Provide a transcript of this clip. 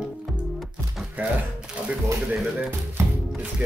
खैर अभी खोल के देख लेते हैं इसके।